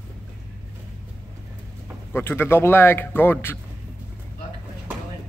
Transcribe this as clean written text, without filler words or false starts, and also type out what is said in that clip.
Go to the double leg. Go.